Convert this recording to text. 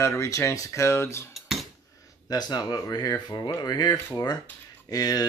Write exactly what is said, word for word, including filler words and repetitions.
How do we change the codes? That's not what we're here for. What we're here for is